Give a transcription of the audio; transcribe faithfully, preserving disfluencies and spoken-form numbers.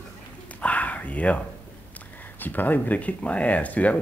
Ah, yeah. She probably could have kicked my ass too. That would